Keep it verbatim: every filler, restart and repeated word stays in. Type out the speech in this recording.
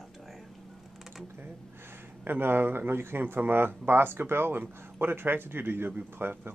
Outdoor. Okay. And uh, I know you came from uh, Boscobel, and what attracted you to U W Platteville?